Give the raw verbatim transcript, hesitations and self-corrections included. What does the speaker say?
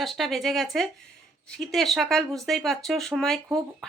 দশটা বেজে গেছে। শীতের সকাল, বুঝতেই পারছো, সময় খুব।